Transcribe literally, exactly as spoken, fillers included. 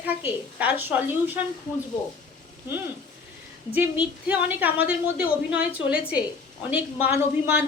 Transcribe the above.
থাকে তার সলিউশন খুঁজবো। হুম, যে মিথ্যে অনেক আমাদের মধ্যে অভিনয় চলেছে, অনেক মান অভিমান।